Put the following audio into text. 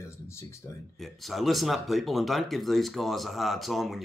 2016. Yeah, so listen up, people, and don't give these guys a hard time when